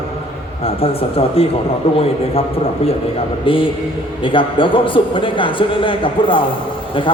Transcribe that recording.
ท่านสจตี้ของเราด้วยนะครับผู้หลักผู้ใหญ่ในงานวันนี้นะครับเดี๋ยวความสุขบรรยากาศช่วงแรกๆกับพวกเรานะครับ